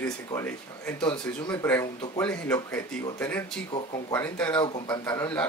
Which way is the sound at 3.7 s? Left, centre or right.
Left.